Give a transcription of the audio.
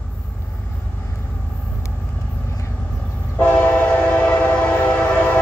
(no speech)